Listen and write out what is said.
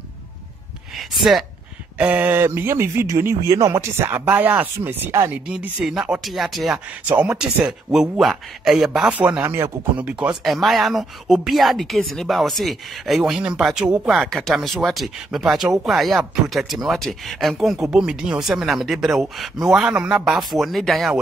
Sɛ meyɛ me video no wie na ɔmo te sɛ abaayewa asomasi a ne din de sei na ɔte ate a, sɛ ɔmo te sɛ wawu a, ɛyɛ baafoɔ na ame akoko no, because mmayewa no obiara de case ne ba a, ɔse ɛyɛ ɔhene mpaakyɛw wokɔ a kata me so wate, mepaakyɛw wokɔ a yɛ a protect me wate, ɛnkɔ nkɔbɔ me din o sɛ me na mede brɛ wo. Mewɔ hanom na baafoɔ ne dan a.